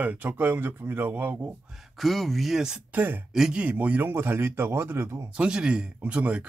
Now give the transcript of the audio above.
저가형 제품이라고 하고 그 위에 스테, 에기 뭐 이런 거 달려있다고 하더라도 손실이 엄청나게.